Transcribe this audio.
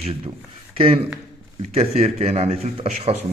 جدو. كاين الكثير، كاين يعني ثلاث أشخاص.